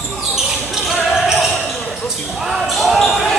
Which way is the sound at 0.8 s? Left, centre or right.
Centre.